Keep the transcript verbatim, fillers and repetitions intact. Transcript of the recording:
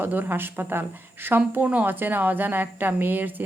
সদর হাসপাতাল। সম্পূর্ণ অচেনা অজানা একটা মেয়ের।